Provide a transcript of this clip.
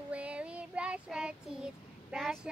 Way we brush our teeth, brush.